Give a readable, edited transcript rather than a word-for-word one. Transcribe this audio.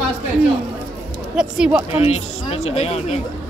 Let's see what comes.